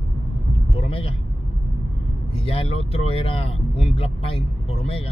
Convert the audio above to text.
Por Omega. Y ya el otro era un Black Pine por Omega.